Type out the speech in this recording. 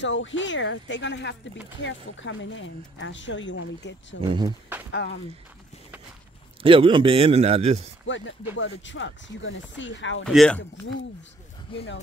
So here, they're going to have to be careful coming in. I'll show you when we get to it. Yeah, we don't be in and out of this. Well, the trucks, you're going to see how the grooves, you know.